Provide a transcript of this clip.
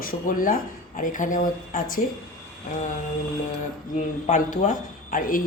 রসগোল্লা, আর এখানেও আছে পান্তুয়া। আর এই।